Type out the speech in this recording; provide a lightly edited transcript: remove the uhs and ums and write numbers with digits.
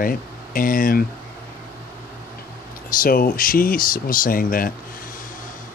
Right? And so she was saying that.